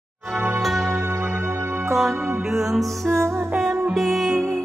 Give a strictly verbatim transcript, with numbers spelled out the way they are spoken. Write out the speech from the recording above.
Con đường xưa em đi.